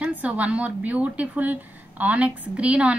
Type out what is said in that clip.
So one more beautiful onyx, green.